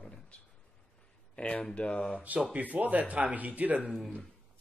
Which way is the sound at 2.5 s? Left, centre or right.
Right.